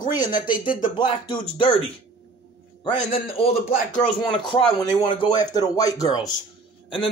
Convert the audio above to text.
Agreeing that they did the black dudes dirty. Right? And then all the black girls want to cry when they want to go after the white girls. And then